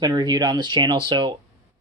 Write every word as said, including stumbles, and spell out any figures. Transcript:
Been reviewed on this channel, so.